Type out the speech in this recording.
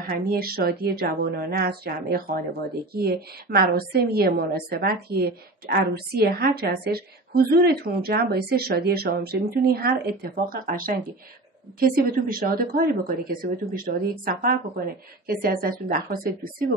همی شادی جوانانه است، جمع خانوادگی، مراسمی، مناسبتی، عروسی، هر چی هستش، حضورتون جمع باعث شادی شما می‌شه. می‌تونی هر اتفاق قشنگی، کسی بهتون پیشنهاد کاری بکنه، کسی بهتون پیشنهاد یک سفر بکنه، کسی ازتون درخواست دوستی.